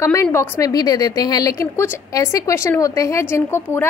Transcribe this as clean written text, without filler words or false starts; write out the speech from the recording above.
Comment box में भी दे देते हैं। लेकिन कुछ ऐसे क्वेश्चन होते हैं जिनको पूरा